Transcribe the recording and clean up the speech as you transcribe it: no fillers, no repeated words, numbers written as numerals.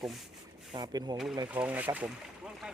ผมเป็นห่วงลูกในท้องนะครับผม